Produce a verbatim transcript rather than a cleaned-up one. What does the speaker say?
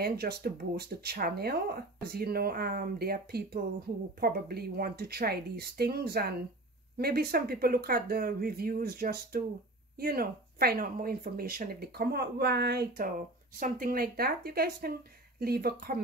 Just to boost the channel. As you know, um, there are people who probably want to try these things, and maybe some people look at the reviews just to, you know, find out more information if they come out right or something like that. You guys can leave a comment.